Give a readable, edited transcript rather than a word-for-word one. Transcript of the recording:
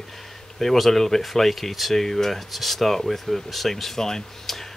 But it was a little bit flaky to start with, but it seems fine.